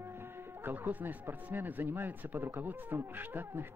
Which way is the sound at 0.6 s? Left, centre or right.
Right.